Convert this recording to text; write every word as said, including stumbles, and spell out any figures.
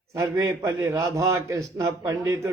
సర్వేపల్లి రాధాకృష్ణ పండితుడు.